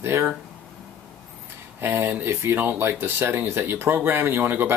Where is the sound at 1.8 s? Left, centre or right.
Right.